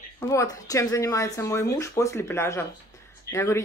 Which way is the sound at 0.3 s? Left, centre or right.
Centre.